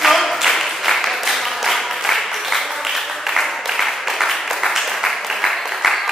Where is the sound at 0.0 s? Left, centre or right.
Centre.